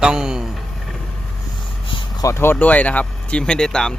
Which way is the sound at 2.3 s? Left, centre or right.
Left.